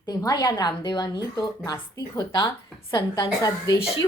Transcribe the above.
तेव्हा या रामदेवानी, तो नास्तिक होता, संतांचा द्वेषी.